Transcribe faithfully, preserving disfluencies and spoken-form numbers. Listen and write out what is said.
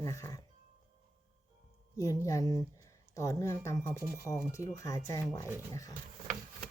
นะคะ ยืนยันต่อเนื่องตามความคุ้มครองที่ลูกค้าแจ้งไว้นะคะ